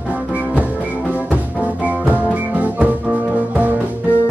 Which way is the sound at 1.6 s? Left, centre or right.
Right.